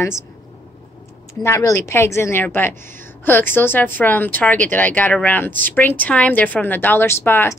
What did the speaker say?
Not really pegs in there, but hooks. Those are from Target that I got around springtime. They're from the dollar spot.